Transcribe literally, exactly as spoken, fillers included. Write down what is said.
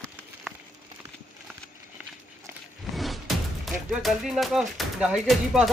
જો જલ્દી ન કર, નાહી જશી પાછા.